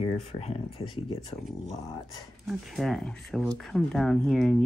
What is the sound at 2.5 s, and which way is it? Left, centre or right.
Speech, centre.